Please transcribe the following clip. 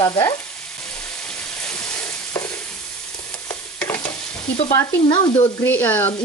இப்போ பார்த்தீங்கன்னா இது.